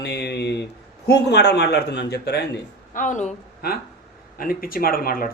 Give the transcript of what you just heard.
అని హూకు మాటలు మాట్లాడుతున్నాను చెప్తారా ఏంది? అవును. ఆ? అన్ని పిచ్చి మాటలు మాట్లాడుతున్నారు.